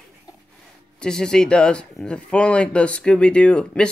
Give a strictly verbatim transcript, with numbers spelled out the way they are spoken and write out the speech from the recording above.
This is the, the full length of Scooby-Doo.